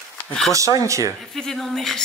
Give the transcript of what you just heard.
Een croissantje. Heb je dit nog niet gezien?